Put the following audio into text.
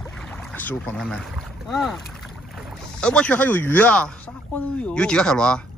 收获满满。嗯。哎，我去，还有鱼啊！啥货都有。有几个海螺？